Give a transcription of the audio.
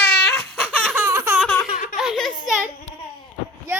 Arkadaşlar. Ya.